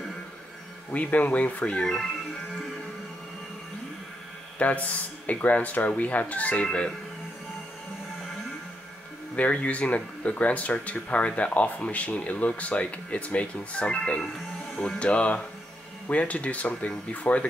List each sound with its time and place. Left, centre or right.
0.9 s speech: left
4.6 s speech: left
9.3 s speech: left